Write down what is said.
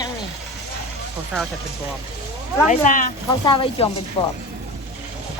ยังนี่ เขาซาฉันเป็นปอบ ไผซา เขาซาว่าอีจวงเป็นปอบ